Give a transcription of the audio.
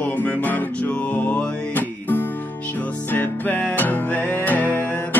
Me marcho hoy, yo sé perder.